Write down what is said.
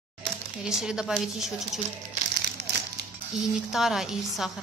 Решили добавить еще чуть-чуть и нектара, и сахара.